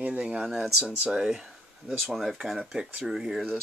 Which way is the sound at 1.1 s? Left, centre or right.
Centre.